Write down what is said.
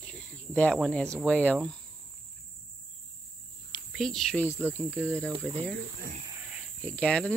That one as well. Peach tree's looking good over there. It got a